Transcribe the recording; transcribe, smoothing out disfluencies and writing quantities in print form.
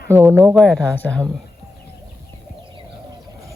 নৌকা এটা আছে।